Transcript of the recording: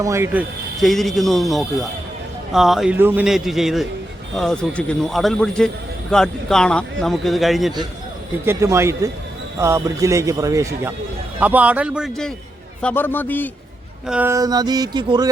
മായിട്ട് ചെയ്തിരിക്കുന്നു എന്ന് നോക്കുക. ഇലൂമിനേറ്റ് ചെയ്ത് സൂക്ഷിക്കുന്നു. അടൽ ബ്രിഡ്ജ് കാണാം. നമുക്കിത് കഴിഞ്ഞിട്ട് ടിക്കറ്റുമായിട്ട് ബ്രിഡ്ജിലേക്ക് പ്രവേശിക്കാം. അപ്പോൾ അടൽ ബ്രിഡ്ജ് സബർമതി നദിക്ക് കുറുകെ.